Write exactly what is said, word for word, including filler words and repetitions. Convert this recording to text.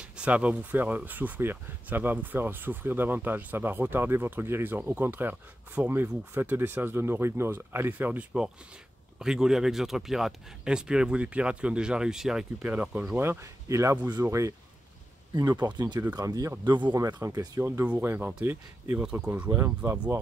Ça va vous faire souffrir, ça va vous faire souffrir davantage, ça va retarder votre guérison. Au contraire, formez-vous, faites des séances de neurohypnose, allez faire du sport, rigolez avec les autres pirates, inspirez-vous des pirates qui ont déjà réussi à récupérer leur conjoint, et là vous aurez une opportunité de grandir, de vous remettre en question, de vous réinventer, et votre conjoint va voir.